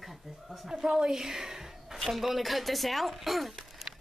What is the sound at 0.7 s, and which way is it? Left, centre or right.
A woman's voice, centre.